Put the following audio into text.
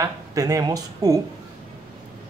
Tenemos U.